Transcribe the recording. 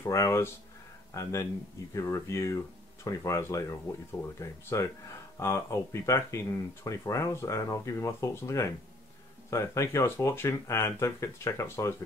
Hours, and then you give a review 24 hours later of what you thought of the game. So I'll be back in 24 hours and I'll give you my thoughts on the game. So thank you guys for watching, and don't forget to check out Si's.